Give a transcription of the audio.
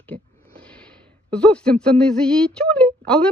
Зовсім це не з її тюлі, але.